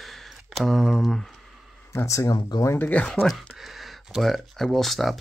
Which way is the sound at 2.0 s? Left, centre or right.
Left.